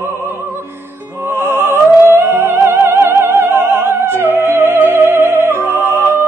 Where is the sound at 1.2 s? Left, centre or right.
Right.